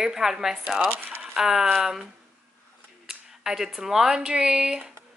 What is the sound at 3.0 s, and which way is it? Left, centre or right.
A woman's voice, centre.